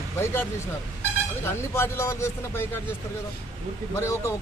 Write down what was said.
Boycott చేసినారు. అందుకే అన్ని పార్టీల వాళ్ళు చేస్తేనే బైకాట్ చేస్తారు కదా. మరి ఒక